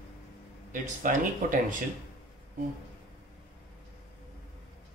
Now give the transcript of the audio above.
Its final potential.